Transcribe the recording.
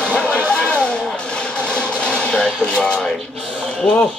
Crack the ride. Whoa!